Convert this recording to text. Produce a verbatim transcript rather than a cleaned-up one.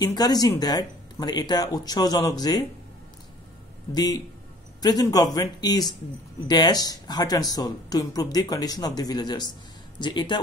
Encouraging that, মানে এটা উৎসাহজনক যে, the present government is dash heart and soul to improve the condition of the villagers, যে এটা।